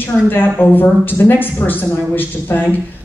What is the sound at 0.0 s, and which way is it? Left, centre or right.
Speech, left.